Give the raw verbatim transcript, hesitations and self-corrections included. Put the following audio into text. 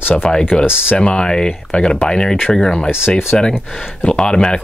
So if I go to semi, if I go to binary trigger on my safe setting, it'll automatically